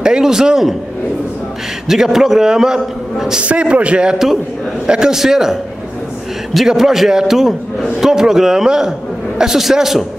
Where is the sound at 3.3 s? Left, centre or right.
Right.